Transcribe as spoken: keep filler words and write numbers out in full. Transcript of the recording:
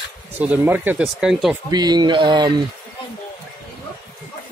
So the market is kind of being um,